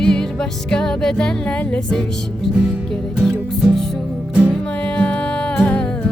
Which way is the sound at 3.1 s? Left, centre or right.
Centre.